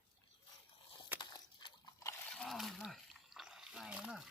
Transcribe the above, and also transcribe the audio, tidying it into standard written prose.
Nai na.